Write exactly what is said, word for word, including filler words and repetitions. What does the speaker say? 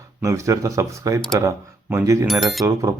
न विसरता सबस्क्राईब करा, म्हणजेच येणाऱ्या सर्व.